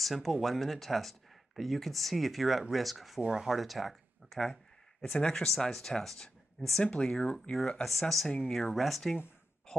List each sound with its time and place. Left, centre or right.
0.0 s speech: centre
7.8 s speech: centre
9.7 s a sound: centre